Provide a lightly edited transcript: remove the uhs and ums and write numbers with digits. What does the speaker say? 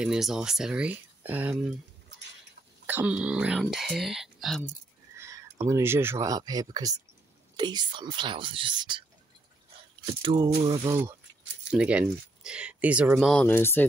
Is our celery. Come round here. I'm going to zhuzh right up here because these sunflowers are just adorable. And again, these are Romanas, so